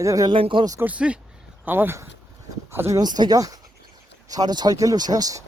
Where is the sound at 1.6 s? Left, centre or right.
Right.